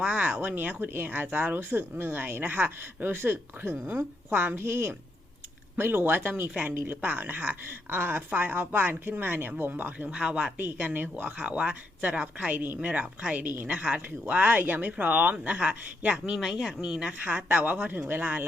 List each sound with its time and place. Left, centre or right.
0.0 s speech: right
0.5 s speech: right
10.1 s speech: right
10.6 s speech: right
11.4 s speech: right
15.5 s a woman's voice: right
17.2 s speech: right